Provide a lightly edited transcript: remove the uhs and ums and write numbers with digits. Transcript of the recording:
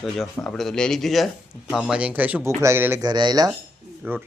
તો જો આપણે તો લઈ લીધું છે, ફાર્મમાં જઈને ખાઈશું. ભૂખ લાગેલી એટલે ઘરે આવેલા રોટલા.